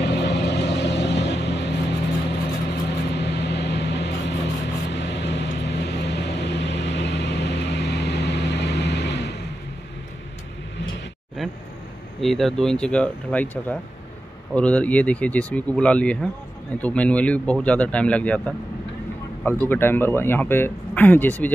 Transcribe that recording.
Friend ये इधर 2 inch का ढलाई चल रहा है और उधर ये देखिए जेसीबी को बुला लिए हैं, नहीं तो मैनुअली बहुत ज़्यादा टाइम लग जाता है, फालतू का टाइम बर्बाद। यहाँ पे जेसीबी।